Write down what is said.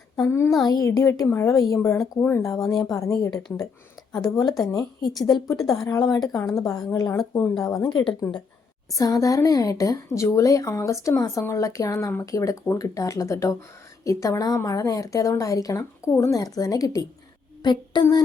നന്നായി ഇടിവെട്ടി മഴ പെയ്യുമ്പോഴാണ് കൂൺ ഉണ്ടാവുകയെന്ന് ഞാൻ പറഞ്ഞു കേട്ടിട്ടുണ്ട്. അതുപോലെ തന്നെ ഈ ചിതൽപ്പുറ്റ് ധാരാളമായിട്ട് കാണുന്ന ഭാഗങ്ങളിലാണ് കൂൺ ഉണ്ടാവുകയെന്നും കേട്ടിട്ടുണ്ട്. സാധാരണയായിട്ട് ജൂലൈ ആഗസ്റ്റ് മാസങ്ങളിലൊക്കെയാണ് നമുക്കിവിടെ കൂൺ കിട്ടാറുള്ളത് കേട്ടോ. ഇത്തവണ മഴ നേരത്തെ ആയതുകൊണ്ടായിരിക്കണം കൂണും നേരത്തെ തന്നെ കിട്ടി. പെട്ടെന്ന്.